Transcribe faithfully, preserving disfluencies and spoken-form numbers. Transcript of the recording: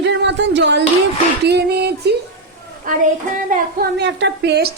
মতন জল দিয়ে ফুটিয়ে নিয়েছি। আর এখানে দেখো আমি একটা পেস্ট।